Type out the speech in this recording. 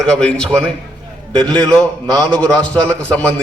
వేయించుకొని ఢిల్లీలో 4 రాష్ట్రాలకు సంబంధించి.